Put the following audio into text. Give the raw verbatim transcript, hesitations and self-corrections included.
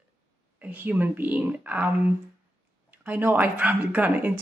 a human being. Um, I know I've probably gone into